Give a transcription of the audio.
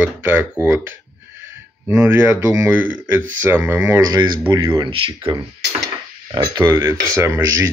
Вот так вот. Ну, я думаю, это самое, можно и с бульончиком. А то это самое, жить.